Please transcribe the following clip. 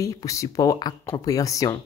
Pou sipò w ak konpreyansyon w.